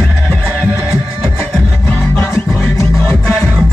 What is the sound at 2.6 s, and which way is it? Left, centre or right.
Music, left.